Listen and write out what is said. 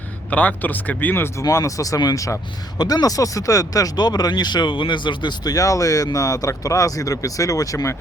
Трактор з кабіною з двома насосами НШ. Один насос — це теж добре. Раніше вони завжди стояли на тракторах з гідропідсилювачами.